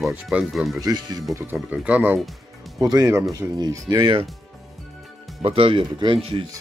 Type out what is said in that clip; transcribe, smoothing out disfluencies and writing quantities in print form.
Pędzlem wyczyścić, bo to cały ten kanał. Chłodzenie tam jeszcze nie istnieje. Baterię wykręcić.